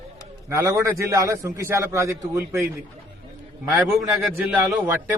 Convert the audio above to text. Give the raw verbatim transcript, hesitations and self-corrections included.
నల్గొండ జిల్లాలో సుంకిశాల ప్రాజెక్టు కూలిపోయింది. మహబూబ్ నగర్ జిల్లాలో వట్టె.